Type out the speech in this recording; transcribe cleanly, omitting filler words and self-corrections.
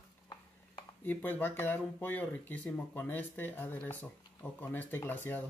Y pues va a quedar un pollo riquísimo con este aderezo o con este glaseado.